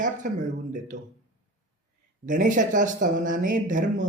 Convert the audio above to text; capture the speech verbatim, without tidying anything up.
मिळवून देतो. गणेशाच्या स्तवनाने धर्म.